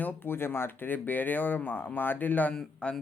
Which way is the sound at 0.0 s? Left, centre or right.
Left.